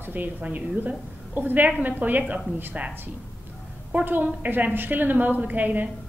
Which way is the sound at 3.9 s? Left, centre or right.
Right.